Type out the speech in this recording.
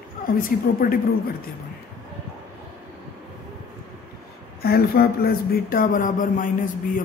अब इसकी property prove करते हैं अपन। Alpha plus beta बराबर माइनस बी।